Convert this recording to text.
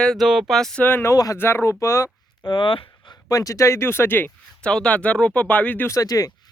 जवळपास 9,000 रोपं 45 दिवसाचे, 14,000 रोपं 22 दिवसाचे.